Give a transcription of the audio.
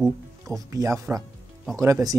Of Biafra. My correct person.